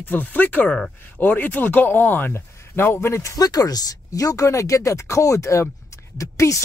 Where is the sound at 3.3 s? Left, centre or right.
Left.